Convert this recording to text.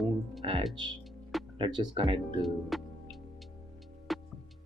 Move edge. Let's just connect the